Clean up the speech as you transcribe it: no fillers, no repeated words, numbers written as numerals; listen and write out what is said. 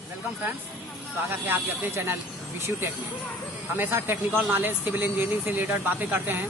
Welcome friends, स्वागत है आपके अपने चैनल विशु टेक में। हमेशा technical knowledge, civil engineering से रिलेटेड बातें करते हैं।